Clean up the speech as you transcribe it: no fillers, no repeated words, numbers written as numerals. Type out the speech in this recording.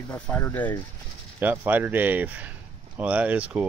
By Fighter Dave. Yep, Fighter Dave. Oh, that is cool.